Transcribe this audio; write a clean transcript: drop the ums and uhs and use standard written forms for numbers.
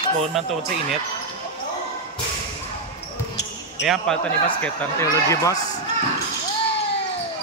Phone man tungod sa init. Kaya ang palta ni basket ang theology boss.